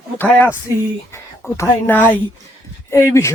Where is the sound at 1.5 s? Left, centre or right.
Centre.